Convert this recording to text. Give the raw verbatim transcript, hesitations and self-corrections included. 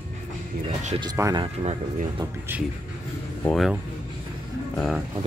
Any of that shit. Just buy an aftermarket wheel. Don't be cheap. Oil. Uh, I'll go.